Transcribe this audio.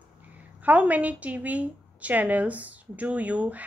How many TV channels do you